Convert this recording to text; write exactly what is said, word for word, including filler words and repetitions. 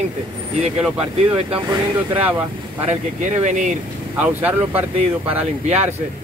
Y de que los partidos están poniendo trabas para el que quiere venir a usar los partidos para limpiarse.